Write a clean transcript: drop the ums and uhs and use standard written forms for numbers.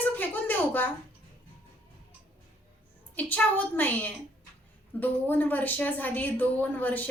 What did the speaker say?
असं फेकून देऊ का? इच्छा होत नाहीये. 2 वर्ष झाली, 2 वर्ष.